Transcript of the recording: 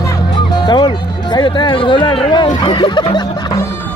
Saúl, cállate el celular, Rubén.